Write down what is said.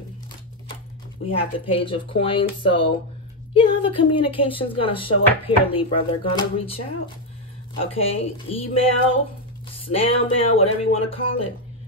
We have the Page of Coins. So, you know, the communication's going to show up here, Libra. They're going to reach out. Okay? Email, snail mail, whatever you want to call it.